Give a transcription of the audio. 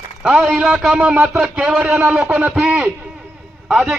આ ઇલાકામાં માત્ર કેવડિયાના લોકો નથી. આજે.